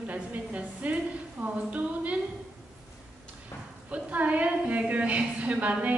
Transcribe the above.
Las Meninas 또는 Fertile Beggar에서의.